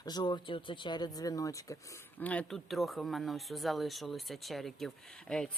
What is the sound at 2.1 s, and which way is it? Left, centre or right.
Speech, left.